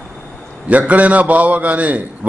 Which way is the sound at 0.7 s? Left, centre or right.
Right.